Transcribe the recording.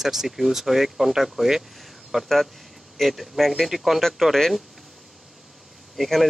SRC fuse হয়ে contact হয়ে, অর্থাৎ ম্যাগনেটিক কন্ট্রাক্টরের এখানে।